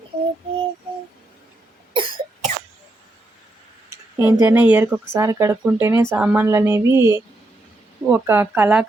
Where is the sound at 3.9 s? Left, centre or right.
Centre.